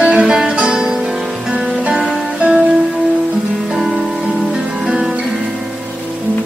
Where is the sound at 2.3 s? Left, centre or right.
Right.